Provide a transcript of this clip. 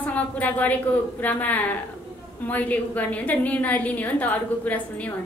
सँग कुरा गरेको कुरामा मैले उ गर्ने हो नि त, निर्णय लिने हो नि त, अरूको कुरा सुन्ने।